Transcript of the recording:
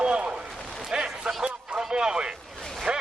Мови! Геть закон про мови! Геть!